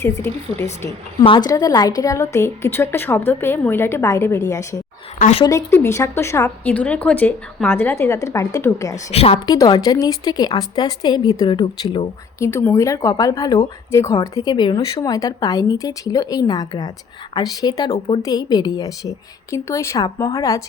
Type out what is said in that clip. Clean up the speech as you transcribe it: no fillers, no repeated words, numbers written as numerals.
CCTV ফুটেজটি। মাঝরাতে লাইটের আলোতে কিছু একটা শব্দ পেয়ে মহিলাটি বাইরে বেরিয়ে আসে। আসলে একটি বিষাক্ত সাপ ইঁদুরের খোঁজে মাঝরাতে তাদের বাড়িতে ঢুকে আসে। সাপটি দরজার নিচ থেকে আস্তে আস্তে ভিতরে ঢুকছিল, কিন্তু মহিলার কপাল ভালো যে ঘর থেকে বেরোনোর সময় তার পায়ের নিচে ছিল এই নাগরাজ, আর সে তার ওপর দিয়েই বেরিয়ে আসে। কিন্তু ওই সাপ মহারাজ।